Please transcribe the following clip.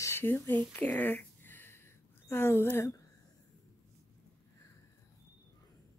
Shoemaker. Our lip.